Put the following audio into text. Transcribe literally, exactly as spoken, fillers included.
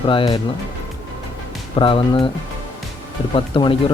പ്രായമായിരുന്നു. പ്രാവന്ന് ഒരു പത്ത് മണിക്കൂർ.